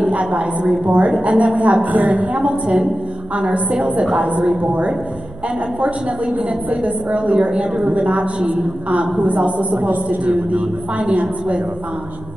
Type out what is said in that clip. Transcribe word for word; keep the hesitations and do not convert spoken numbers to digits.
Advisory Board. And then we have Karen Hamilton on our Sales Advisory Board. And unfortunately, we didn't say this earlier, Andrew Rubinacci, um, who was also supposed to do the finance with um,